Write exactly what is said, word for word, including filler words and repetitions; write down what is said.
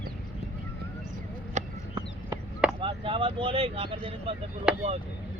શાબાશ, શાબાશ બોલિંગ. આગળ જઈને પાછળ લોબો આવશે.